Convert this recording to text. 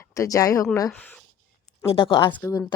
তো যাই হোক না, দেখো আজকে কিন্তু।